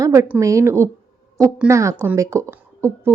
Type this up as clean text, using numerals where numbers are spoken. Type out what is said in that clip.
But main ಉಪ್ಪನ್ನ ಹಾಕ್ಕೊಬೇಕು. ಉಪ್ಪು.